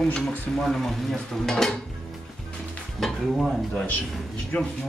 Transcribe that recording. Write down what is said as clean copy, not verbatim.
В том же максимальном огне оставляем. Накрываем дальше. И ждем снова.